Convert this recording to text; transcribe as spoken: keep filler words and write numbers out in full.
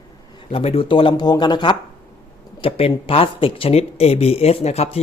เราไปดูตัวลำโพงกันนะครับ จะเป็นพลาสติกชนิด ABS นะครับที่